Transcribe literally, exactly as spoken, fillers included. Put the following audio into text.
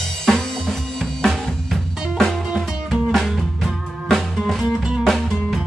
(no speech)